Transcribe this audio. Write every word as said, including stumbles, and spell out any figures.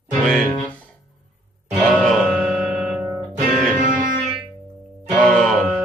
Win. Oh. Win. Oh.